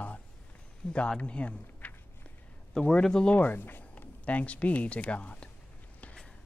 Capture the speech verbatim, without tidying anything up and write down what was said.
God in him. The word of the Lord. Thanks be to God.